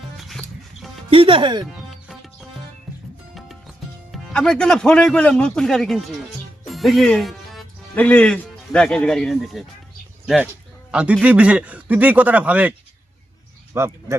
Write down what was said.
কি দেখেন? আমি একদিন ফোনে করলাম নতুন গাড়ি কিনছি। দেখলি দেখলি, দেখ এই যে গাড়ি কিনে দিছে, দেখ। আর তুই কথাটা ভাবে ভাব, দেখ।